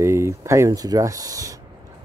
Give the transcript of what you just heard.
The payment address.